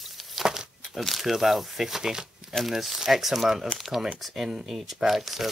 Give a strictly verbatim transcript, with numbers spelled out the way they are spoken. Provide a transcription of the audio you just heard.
up to about fifty, and there's X amount of comics in each bag, so.